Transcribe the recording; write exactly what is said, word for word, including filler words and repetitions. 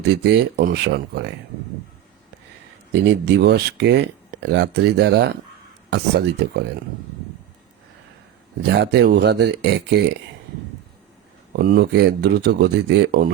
গতিতে অনুসরণ করে। তিনি দিবসকে রাত্রি দ্বারা আচ্ছাদিত করেন, যাহাতে উহাদের একে অন্যকে দ্রুত গতিতে।